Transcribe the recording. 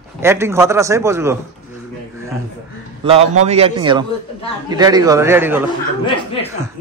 Acting खतरा छ है बोजूको। ल अब मम्मीको एक्टिङ हेरौँ कि ड्याडीको होला, ड्याडीको होला।